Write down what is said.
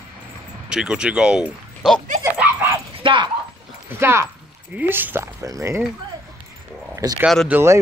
Chico, Chico. Oh. This is epic! Stop! Stop! You stopping, man. It's got a delay.